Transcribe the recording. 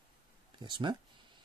यसमा।